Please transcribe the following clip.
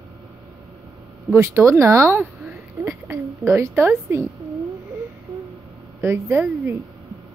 Gostou não? Gostou sim. Gostou sim.